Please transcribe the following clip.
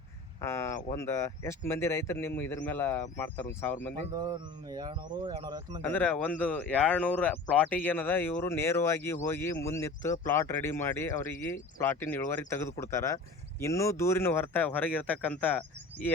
ಒಂದು ಎಷ್ಟು ಮಂದಿ ರೈತರು ನಿಮ್ಮ ಇದ್ರ ಮೇಲೆ ಮಾಡ್ತಾರೆ? 1,000 ಮಂದಿ? ಒಂದು 200, 250 ಮಂದಿ. ಅಂದ್ರೆ ಒಂದು 200 ಪ್ಲಾಟಿಗೆ ಏನದ, ಇವರು ನೇರವಾಗಿ ಹೋಗಿ ಮುಂದೆ ನಿಂತು ಪ್ಲಾಟ್ ರೆಡಿ ಮಾಡಿ ಅವರಿಗೆ ಪ್ಲಾಟಿನ ಇಳುವರಿ ತೆಗೆದು ಕೊಡ್ತಾರೆ. ಇನ್ನೂ ದೂರಿನ ಹೊರಗಿರ್ತಕ್ಕಂಥ ಈ.